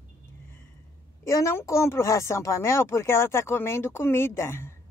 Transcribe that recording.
Eu não compro ração para Mel porque ela tá comendo comida.